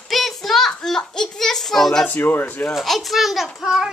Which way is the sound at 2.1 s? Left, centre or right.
Left.